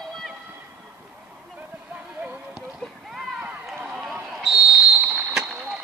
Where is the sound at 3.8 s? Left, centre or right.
Centre.